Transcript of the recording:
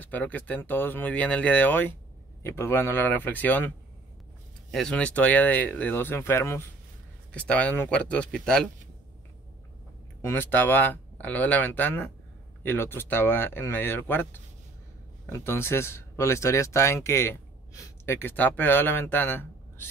Espero que estén todos muy bien el día de hoy. Y pues bueno, la reflexión es una historia de dos enfermos que estaban en un cuarto de hospital. Uno estaba al lado de la ventana y el otro estaba en medio del cuarto. Entonces, pues la historia está en que el que estaba pegado a la ventana